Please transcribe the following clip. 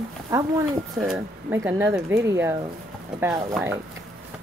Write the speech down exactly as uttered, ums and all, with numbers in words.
I wanted to make another video about like